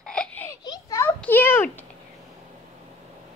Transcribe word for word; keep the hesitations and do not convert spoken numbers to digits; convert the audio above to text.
She's so cute.